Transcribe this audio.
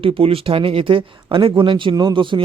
Police Thane येथे अनेक गुन्ह्यांची नोंद असून.